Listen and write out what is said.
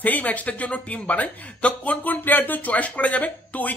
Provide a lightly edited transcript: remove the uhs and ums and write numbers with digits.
সেই ম্যাচটার জন্য টিম বানাই। তো কোন কোন প্লেয়ারদের চয়েস করা যাবে, তো ওই